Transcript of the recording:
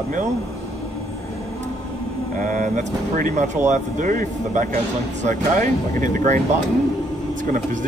Mil. And that's pretty much all I have to do. If the back edge length is okay, I can hit the green button. It's going to position.